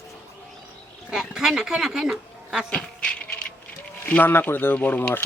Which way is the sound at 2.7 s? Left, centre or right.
Centre.